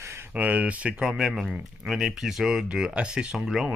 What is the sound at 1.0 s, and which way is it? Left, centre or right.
Speech, centre.